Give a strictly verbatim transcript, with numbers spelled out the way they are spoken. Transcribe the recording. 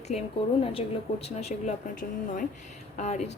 Claim করুন, আর যেগুলো করছে না সেগুলো আপনার জন্য নয়। আর।